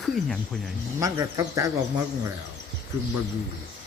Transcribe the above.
คืออิหยังพ่อใหญ่ มันก็กำจัดออกหมดแล้ว สิ่งบ่ดี